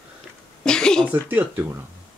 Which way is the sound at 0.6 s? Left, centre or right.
Centre.